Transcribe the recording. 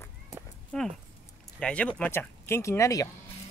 うん。大丈夫、もーちゃん。元気になるよ。